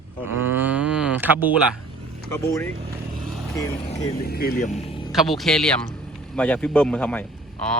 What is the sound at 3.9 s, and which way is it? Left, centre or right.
Speech, left.